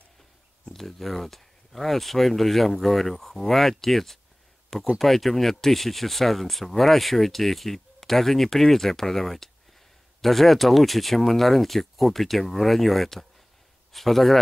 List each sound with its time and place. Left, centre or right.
0.7 s speech: centre